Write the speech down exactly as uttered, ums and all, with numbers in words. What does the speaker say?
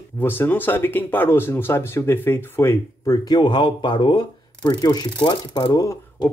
Você não sabe quem parou, você não sabe se o defeito foi porque o hall parou, porque o chicote parou, ou